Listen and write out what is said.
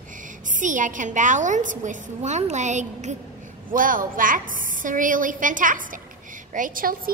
See, I can balance with one leg. Whoa, that's really fantastic. Right, Chelsea?